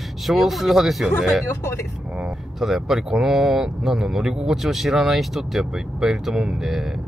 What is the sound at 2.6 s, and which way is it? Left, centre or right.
Speech, centre.